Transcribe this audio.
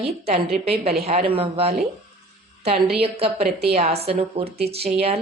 తండ్రిపై బలిహారం అవ్వాలి. తండ్రి యొక్క ప్రతి ఆశను పూర్తి చేయాలి.